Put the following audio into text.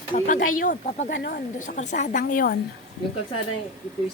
Papagayon, papaganon, doon sa kalsadang yon. Yung kalsada ito.